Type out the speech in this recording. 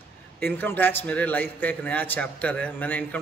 Income tax मेरे life का एक नया चैप्टर है। मैंने इनकम